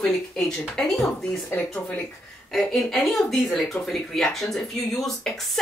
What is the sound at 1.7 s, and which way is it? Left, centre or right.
Speech, centre.